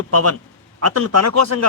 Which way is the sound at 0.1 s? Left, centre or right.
Right.